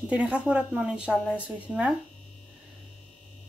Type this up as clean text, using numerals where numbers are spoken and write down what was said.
Ntini xa twara nneɣni in ca Llah a suytma.